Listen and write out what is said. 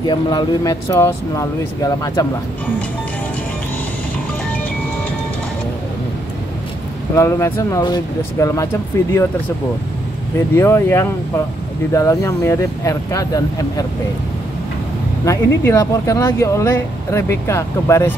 Ya, melalui medsos, melalui segala macam lah. Melalui medsos, melalui segala macam video tersebut. Video yang di dalamnya mirip RK dan MRP. Nah, ini dilaporkan lagi oleh Rebecca ke Bares.